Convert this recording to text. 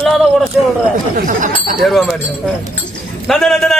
இல்லாத விட சொல்ற. ஏறுவா மாதிரி. நந்தநந்தனா.